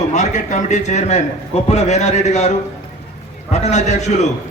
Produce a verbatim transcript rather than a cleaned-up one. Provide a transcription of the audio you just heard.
Market committee chairman Koppula Venareddy గారు, పట్టణ అధ్యక్షులు.